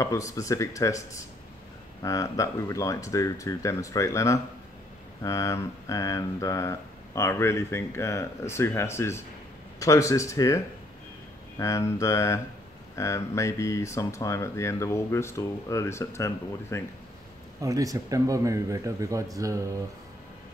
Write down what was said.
Couple of specific tests that we would like to do to demonstrate LENR. And I really think Suhas is closest here, and maybe sometime at the end of August or early September. What do you think? Early September may be better because